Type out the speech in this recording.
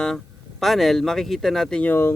Panel, makikita natin yung